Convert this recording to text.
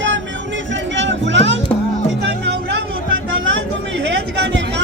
मेवणी संख्या गुलाल, तिचा नवरा मोठा दलाल. तुम्ही हेच गाणे का?